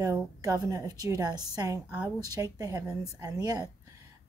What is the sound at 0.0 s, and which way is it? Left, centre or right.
A woman's voice, centre.